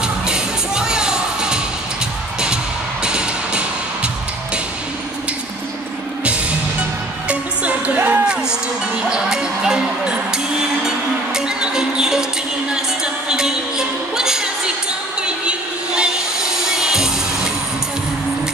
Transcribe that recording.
What's up, girl? He stood me up again. Again? I know he used to do nice stuff for you, but what has he done for you lately?